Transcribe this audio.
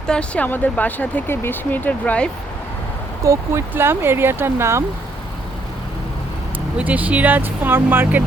আসছি আমাদের বাসা থেকে 20 মিনিটের ড্রাইভ, কোকুইটলাম এরিয়াটার নাম। ওই যে সিরাজ ফার্ম মার্কেট।